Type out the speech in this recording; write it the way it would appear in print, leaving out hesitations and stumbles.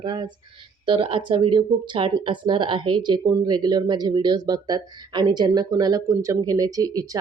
तर आजचा व्हिडिओ खूप छान असणार आहे. जे कोण रेग्युलर माझे व्हिडिओज बघतात आणि ज्यांना कोणाला कुंचम घेण्याची इच्छा.